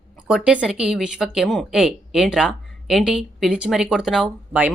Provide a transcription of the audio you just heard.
కొట్టేసరికి విశ్వక్కేమో, ఏ ఏంట్రా ఏంటి పిలిచి మరీ కొడుతున్నావు, భయం?